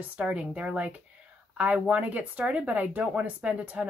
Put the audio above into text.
Starting. They're like, I want to get started, but I don't want to spend a ton.